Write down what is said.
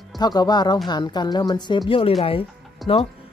เท่ากับว่าเราหารกันแล้วมัน save เยอะเลยไดเนาะ